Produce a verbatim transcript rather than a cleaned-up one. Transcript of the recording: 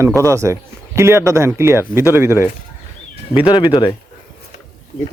কত আছে? ক্লিয়ারটা দেখেন, ক্লিয়ার, ভিতরে ভিতরে ভিতরে ভিতরে।